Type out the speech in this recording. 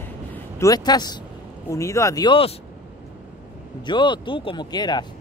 Tú estás unido a Dios. Yo, tú, como quieras.